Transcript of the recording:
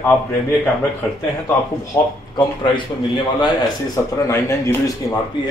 आप ब्रेविया कैमरा खरीदते हैं तो आपको बहुत कम प्राइस में मिलने वाला है। ऐसे 17,990 इसकी MRP है।